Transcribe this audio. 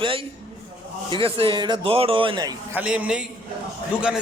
ভাই, ঠিক আছে, এটা দর হয় নাই, খালি এমনি দোকানে।